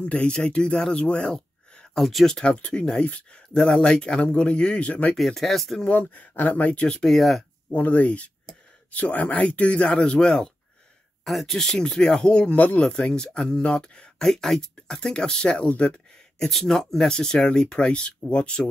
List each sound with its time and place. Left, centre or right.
0.0 s speech: left
2.0 s speech: centre
2.4 s speech: left
5.1 s speech: centre
5.9 s speech: left
7.1 s speech: centre
7.7 s speech: left; by 10.5 s centre
11.2 s speech: centre; by 12.8 s left
12.8 s speech: centre
16.3 s speech: centre